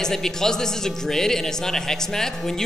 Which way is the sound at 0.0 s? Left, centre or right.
Centre.